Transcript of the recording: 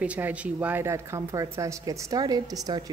fhigy.com/getstarted to start your